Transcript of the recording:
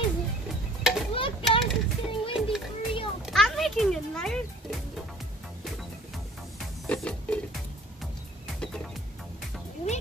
Look, guys, it's getting windy for real. I'm making another thing.